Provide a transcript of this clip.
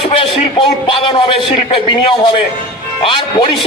শিল্প উৎপাদন হবে, শিল্পে বিনিয়োগ হবে। আর পরিষেবা।